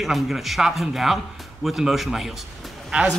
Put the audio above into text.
And I'm gonna chop him down with the motion of my heels. As